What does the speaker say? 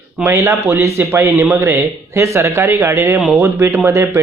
महिला पोलीस शिपाई निमगरे हे सरकारी गाडीने महूद बीटमध्ये.